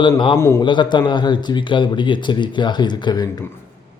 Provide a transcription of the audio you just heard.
நாமும் உலகத்தானாக ஜீவிக்காதபடி எச்சரிக்கையாக இருக்க வேண்டும்.